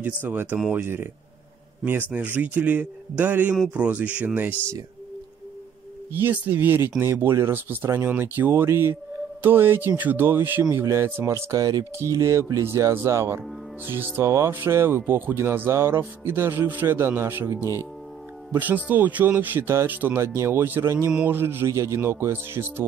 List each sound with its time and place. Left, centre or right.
0.0 s speech: right
6.2 s speech: right
10.6 s speech: right
13.8 s speech: right
14.2 s speech: right